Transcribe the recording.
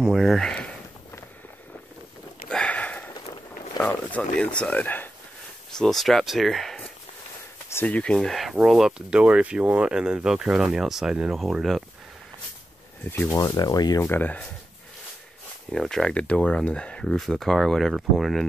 Somewhere. Oh, it's on the inside. There's little straps here. So you can roll up the door if you want, and then Velcro it on the outside and it'll hold it up if you want. That way you don't gotta, you know, drag the door on the roof of the car or whatever, pulling it in.